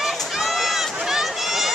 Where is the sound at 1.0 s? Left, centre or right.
Centre.